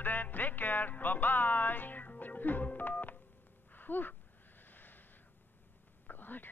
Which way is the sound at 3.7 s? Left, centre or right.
Left.